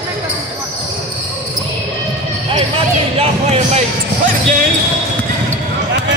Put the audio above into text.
Hey, my team, y'all playing late. Play the game.